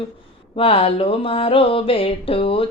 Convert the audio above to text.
વાલો મારો બેઠો.